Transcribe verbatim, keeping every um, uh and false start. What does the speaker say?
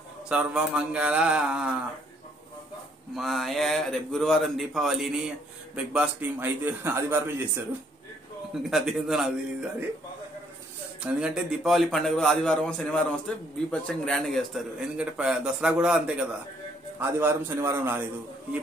సర్వమంగళ మాయ. రేపు గురువారం దీపావళిని big boss team ఐదు ఆదివారమే చేశారు. అదేందో నాకు తెలియదు అది. ఎందుకంటే దీపావళి పండుగ ఆదివారం శనివారం వస్తే బీభత్సం గ్రాండ్గా చేస్తారు. ఎందుకంటే దసరా కూడా అంతే కదా, ఆదివారం శనివారం రాలేదు. ఈ